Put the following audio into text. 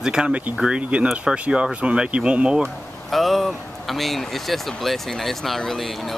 Does it kind of make you greedy getting those first few offers? Will make you want more? I mean, it's just a blessing. It's not really,